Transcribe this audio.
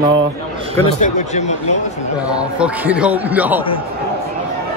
No. Gonna stick with Jim McNaughton. Oh, fucking hope not.